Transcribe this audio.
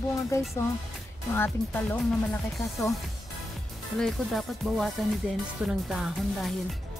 Bunga guys, oh. Yung ating talong na malaki kaso palagay ko dapat bawasan ni Dennis to ng dahon dahil